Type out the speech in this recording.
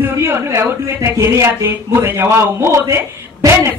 Ũyũ nĩwe ũnduĩte kĩrĩa ndĩ mũthenya wa ũmũthĩ.